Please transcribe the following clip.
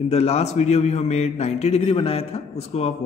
In the last video we have made 90 degree बनाया था, उसको आप।